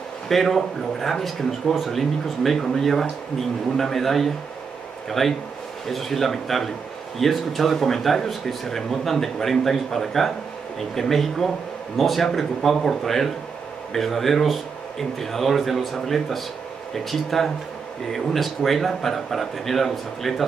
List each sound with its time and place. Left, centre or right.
0.3 s speech: centre